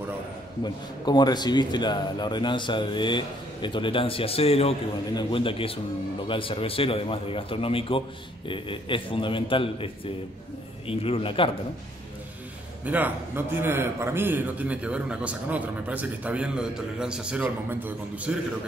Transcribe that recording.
Por ahora. Bueno, ¿cómo recibiste la ordenanza de tolerancia cero? Que bueno, teniendo en cuenta que es un local cervecero, además de gastronómico, es fundamental incluirlo en la carta, ¿no? Mirá, para mí no tiene que ver una cosa con otra. Me parece que está bien lo de tolerancia cero al momento de conducir, creo que